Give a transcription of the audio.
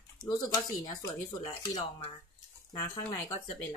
รู้สึกว่าสีเนี้ยสวยที่สุดแล้วที่ลองมานะข้างในก็จะเป็น